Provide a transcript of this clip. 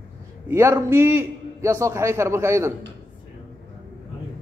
Yarmii yaa soo kaxay kara marka ayadan.